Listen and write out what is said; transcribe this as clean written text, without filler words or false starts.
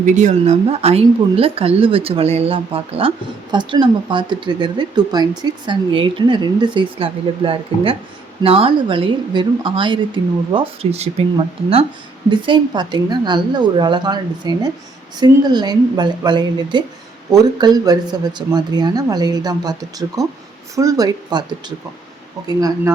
வீடியோவில் நம்ம ஐம்பொன்னில் கல் வச்ச வளையல்லாம் பார்க்கலாம். ஃபஸ்ட்டு நம்ம பார்த்துட்டு இருக்கிறது 2.6 அண்ட் 8ன்னு ரெண்டு சைஸில் அவைலபிளாக இருக்குங்க. நாலு வளையல் வெறும் 1100 ரூவா, ஃப்ரீ ஷிப்பிங் மட்டும்தான். டிசைன் பார்த்தீங்கன்னா நல்ல ஒரு அழகான design. Single line வளையல் இது. ஒரு கல் வரிசை வச்ச மாதிரியான வளையல் தான் பார்த்துட்ருக்கோம். ஃபுல் ஒயிட் பார்த்துட்ருக்கோம். ஓகேங்களா?